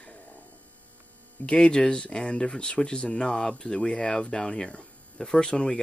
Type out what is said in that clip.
gauges and different switches and knobs that we have down here. The first one we